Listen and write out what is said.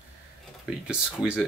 But you just squeeze it